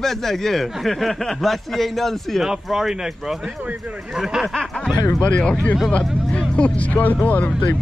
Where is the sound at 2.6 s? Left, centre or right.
Centre.